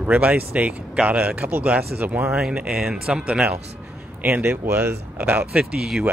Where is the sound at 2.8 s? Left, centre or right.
Centre.